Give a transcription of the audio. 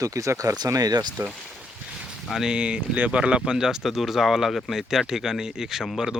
वाहतुकीचा खर्च नाही जास्त आणि लेबरला पण जास्त दूर जावं लागत नाही. त्या ठिकाणी एक 100.